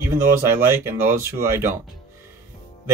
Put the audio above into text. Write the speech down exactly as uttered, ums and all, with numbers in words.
Even those I like and those who I don't.